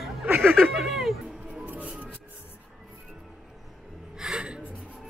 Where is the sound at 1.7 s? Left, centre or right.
Right.